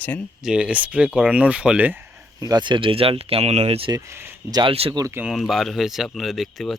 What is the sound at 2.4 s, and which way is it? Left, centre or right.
Speech, right.